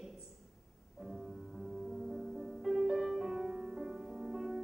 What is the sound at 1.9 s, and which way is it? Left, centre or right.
Music, centre.